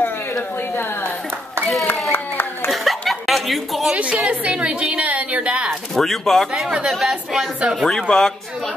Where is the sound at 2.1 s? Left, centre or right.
Left.